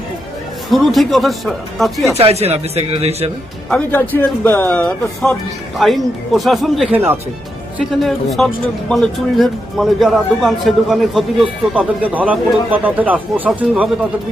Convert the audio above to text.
শুরু থেকে ওদের কাছে কি চাইছেন আপনি সেক্রেটারি হিসেবে? আমি চাইছি এর একটা সৎ আইন প্রশাসন যেখানে আছে সেখানে সব মানে চুরিদের মানে যারা দোকান সে দোকানে ক্ষতিগ্রস্ত তাদেরকে ধরা পড়ুক বা তাদের প্রশাসনিকভাবে তাদের।